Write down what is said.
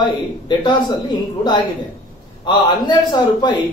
ಡೆಟಾರ್ಸ್ ಅಲ್ಲಿ ಇನ್ಕ್ಲೂಡ್ ಆಗಿದೆ. ಆ 12,000 ರೂಪಾಯಿ.